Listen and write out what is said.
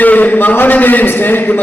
നാടിനെയും സ്നേഹിക്കുന്ന.